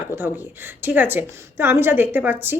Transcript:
কোথাও গিয়ে, ঠিক আছে? তো আমি যা দেখতে পাচ্ছি।